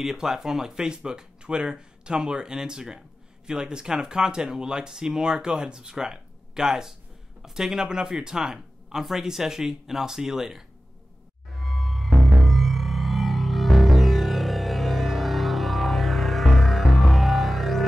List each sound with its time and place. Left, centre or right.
0.0 s speech: centre
11.5 s music: centre